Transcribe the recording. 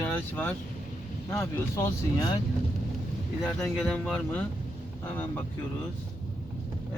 Araç var. Ne yapıyor? Sol sinyal. İleriden gelen var mı? Hemen bakıyoruz.